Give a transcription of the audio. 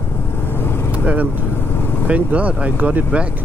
And thank God I got it back.